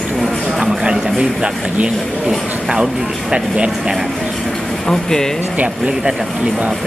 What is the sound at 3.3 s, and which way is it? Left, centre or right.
Speech, right.